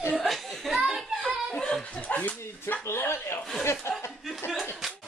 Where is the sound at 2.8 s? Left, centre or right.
Left.